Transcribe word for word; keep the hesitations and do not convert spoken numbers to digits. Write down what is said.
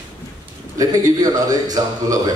Let me give you another example of